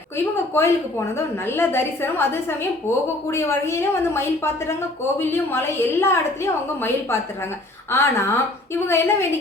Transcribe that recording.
இவங்க கோயிலுக்கு போனதும் நல்ல தரிசனம். அதே சமயம் போகக்கூடிய வழியிலும் வந்து மயில் பார்த்துடுறாங்க. கோவில்லையும் மலை எல்லா இடத்துலையும் அவங்க மயில் பார்த்துடுறாங்க. ஆனால் இவங்க என்ன வேண்டி